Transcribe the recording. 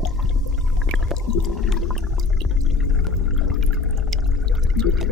(no speech)